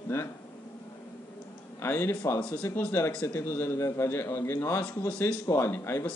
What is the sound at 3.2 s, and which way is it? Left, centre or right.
A man's voice, left.